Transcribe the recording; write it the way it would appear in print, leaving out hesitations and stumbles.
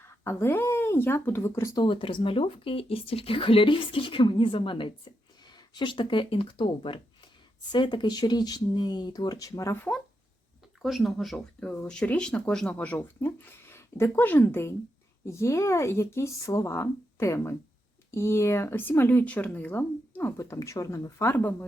Але я буду використовувати розмальовки і стільки кольорів, скільки мені заманеться. Що ж таке Inktober? Це такий щорічний творчий марафон щорічно кожного жовтня, де кожен день є якісь слова, теми. І всі малюють чорнилом, ну або там чорними фарбами.